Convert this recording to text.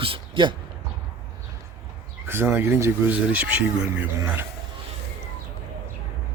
Kuzum gel. Kızana girince gözleri hiçbir şey görmüyor bunların.